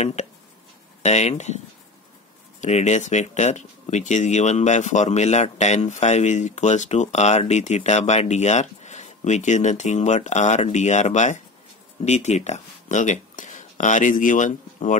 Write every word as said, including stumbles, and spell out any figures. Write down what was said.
And radius vector, which is given by formula tan phi is equals to r d theta by dr, which is nothing but r dr by d theta. Okay, r is given. What?